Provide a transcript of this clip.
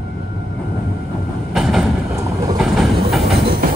(no speech)